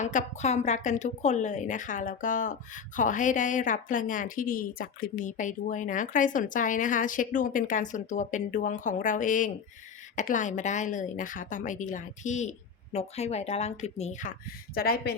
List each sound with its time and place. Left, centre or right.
0.0 s a woman's voice: left